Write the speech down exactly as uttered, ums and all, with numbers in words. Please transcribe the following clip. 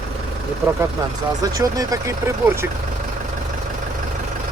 І прокатнемося. А зачетний такий приборчик.